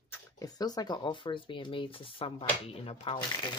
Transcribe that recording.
It feels like an offer is being made to somebody in a powerful